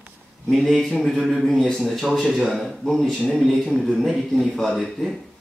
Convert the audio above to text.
Milli Eğitim Müdürlüğü bünyesinde çalışacağını, bunun için de Milli Eğitim Müdürlüğü'ne gittiğini ifade etti.